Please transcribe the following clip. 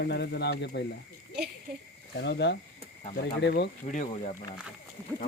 करणाऱ्याचं नाव घे पहिला. कनोदा, तर इकडे बघ. व्हिडिओ करूया आपण आता.